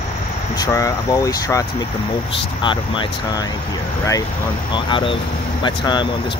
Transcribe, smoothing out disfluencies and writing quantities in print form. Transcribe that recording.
I've always tried to make the most out of my time here, right? Out of my time on this